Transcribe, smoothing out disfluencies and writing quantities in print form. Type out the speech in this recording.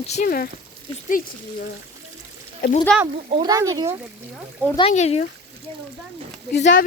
İçeyim mi? Üste içiliyor. Buradan, oradan geliyor. Oradan geliyor. Gel oradan. Güzel.